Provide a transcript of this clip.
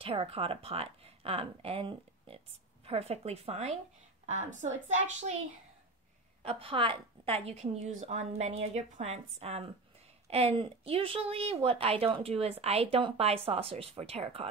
terracotta pot, and it's perfectly fine. So it's actually a pot that you can use on many of your plants. And usually what I don't do is I don't buy saucers for terracotta.